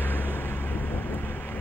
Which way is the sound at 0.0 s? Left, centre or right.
Left.